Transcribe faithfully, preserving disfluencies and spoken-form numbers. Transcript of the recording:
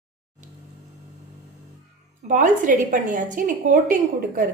Balls ready பண்ணியாச்சு. இனி coating கொடுக்கறது.